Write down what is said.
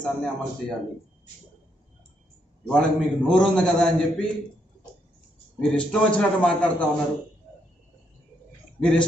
అమలు చేయాలి. ఇవాళ మీకు నోరు ఉంది కదా అని చెప్పి మీరు ఇష్టం వచ్చినట్టు మాట్లాడుతూ ఉన్నారు. మీరు.